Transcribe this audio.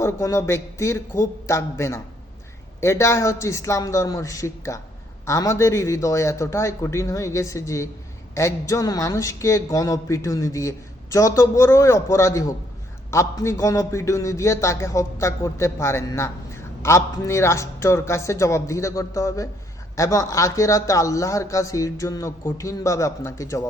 কোনো ব্যক্তির ক্ষোভ থাকবে না। এটাই হচ্ছে ইসলাম ধর্মের শিক্ষা। আমাদের হৃদয় এতটাই কঠিন হয়ে গেছে যে একজন মানুষকে গণপিটুনি দিয়ে, যত বড়ই অপরাধী হোক, আপনি গণপিটুনি দিয়ে তাকে হত্যা করতে পারেন না। আপনি রাষ্ট্রর কাছে জবাবদিহিতা করতে হবে এবং আখেরাতে আল্লাহর কাছে এর জন্য কঠিনভাবে আপনাকে জবাব।